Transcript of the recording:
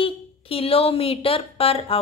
Kilometer per.